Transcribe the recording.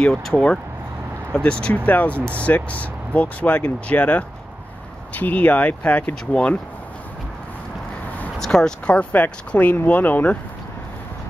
Tour of this 2006 Volkswagen Jetta TDI Package 1. This car's Carfax clean, one owner.